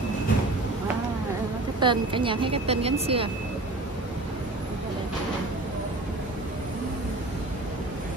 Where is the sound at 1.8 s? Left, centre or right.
Centre.